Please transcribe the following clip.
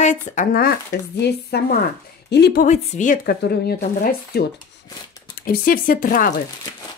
Она здесь сама. И липовый цвет, который у нее там растет. И все-все травы.